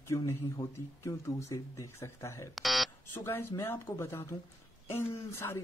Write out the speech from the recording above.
क्यों नहीं होती, क्यों तू उसे देख सकता है। सो गाइस मैं आपको बता दूं, इन सारी।